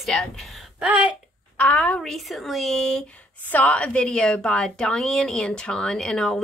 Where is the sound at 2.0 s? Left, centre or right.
Centre.